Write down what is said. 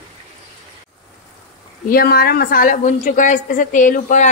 ये हमारा मसाला भुन चुका है, इस पे से तेल ऊपर।